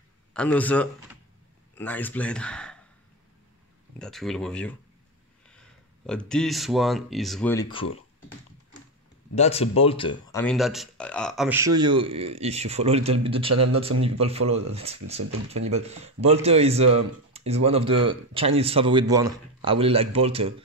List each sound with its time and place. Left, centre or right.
0.3 s a man's voice: centre
4.0 s speech: centre
9.3 s speech: centre
10.4 s speech: centre